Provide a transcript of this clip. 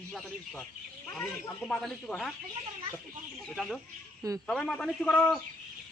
মাথা নিচু কর। আমাকে মাথা নিচু কর। হ্যাঁ, সবাই মাথা নিচু করো।